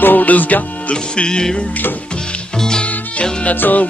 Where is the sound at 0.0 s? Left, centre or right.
Left.